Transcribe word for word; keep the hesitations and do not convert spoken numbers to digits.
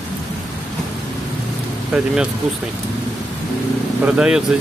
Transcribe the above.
Кстати, мед вкусный. Продается.